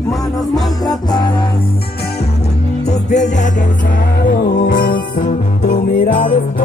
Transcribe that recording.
Manos maltratadas, tus pies ya cansados, tu mirada es.